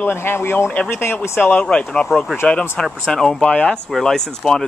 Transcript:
In hand, we own everything that we sell outright. They're not brokerage items, 100% owned by us. We're licensed, bonded,